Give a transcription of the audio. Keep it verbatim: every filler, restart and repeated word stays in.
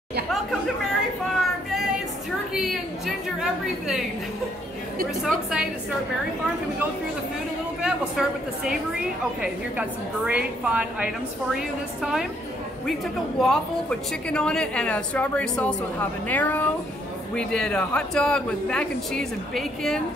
Welcome to Berry Farm! Yay, it's turkey and ginger everything. We're so excited to start Berry Farm. Can we go through the food a little bit? We'll start with the savory. Okay, here got some great fun items for you this time. We took a waffle, put chicken on it, and a strawberry salsa with habanero. We did a hot dog with mac and cheese and bacon.